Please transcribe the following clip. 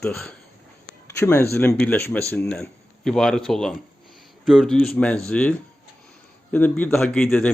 İki mənzilin birləşməsindən ibarət olan gördüyünüz mənzil, yəni bir daha qeyd edirəm.